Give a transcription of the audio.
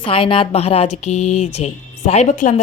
సాయినాథ్ మహారాజ్కి జై. సాయి భక్తులందరికీ.